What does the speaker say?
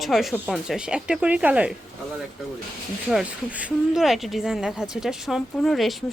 650। একটা করে colour. Colour একটা করে। খুব সুন্দর একটা ডিজাইন দেখাচ্ছে, এটা সম্পূর্ণ রেশমি।